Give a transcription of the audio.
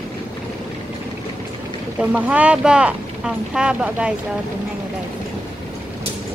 Ito mahaba. Ang haba guys. Oh, tingnan nyo guys.